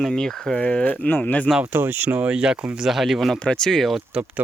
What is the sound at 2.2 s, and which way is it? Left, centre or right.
Speech, centre.